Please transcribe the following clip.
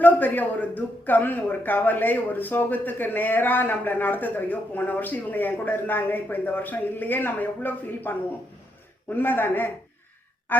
பெரிய ஒரு துக்கம், ஒரு கவலை, ஒரு சோகத்துக்கு நேராக நம்மளை நடத்துது. ஐயோ, போன வருஷம் இவங்க என் கூட இருந்தாங்க, இப்போ இந்த வருஷம் இல்லையே, நம்ம எவ்வளோ ஃபீல் பண்ணுவோம். உண்மைதானே?